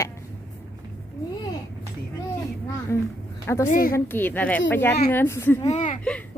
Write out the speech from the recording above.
นี่ 4,000 กีบ เอาตัว4,000 กีบนั่นแหละ ประหยัดเงิน แม่